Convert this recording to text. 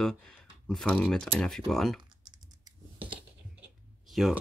Und fangen mit einer Figur an. Hier.